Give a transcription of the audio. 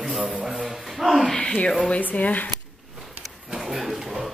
You're always here. Not always, but.